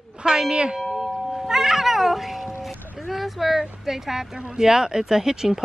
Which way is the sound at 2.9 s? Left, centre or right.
Centre.